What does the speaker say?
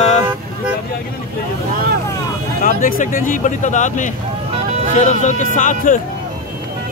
गाड़ी आगे ना निकलेगी। आप देख सकते हैं जी, बड़ी तादाद में शेर अफजल के साथ।